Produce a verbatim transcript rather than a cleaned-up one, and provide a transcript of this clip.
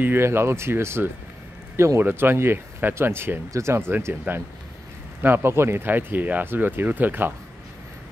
约，劳动契约是用我的专业来赚钱，就这样子很简单。那包括你台铁啊，是不是有铁路特考？